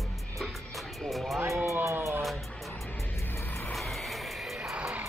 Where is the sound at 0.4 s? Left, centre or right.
Centre.